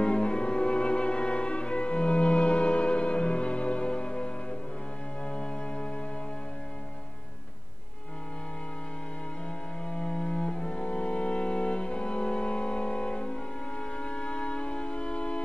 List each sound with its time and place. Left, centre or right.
0.0 s music: left
9.8 s cello: left